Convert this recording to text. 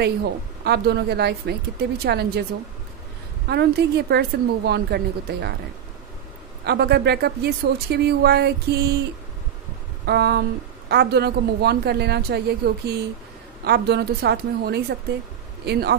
रही हो आप दोनों के लाइफ में, कितने भी चैलेंजेस हो, I don't think ये person move on करने को तैयार है। अब अगर ब्रेकअप ये सोच के भी हुआ है कि आप दोनों को मूव ऑन कर लेना चाहिए क्योंकि आप दोनों तो साथ में हो नहीं सकते, इन।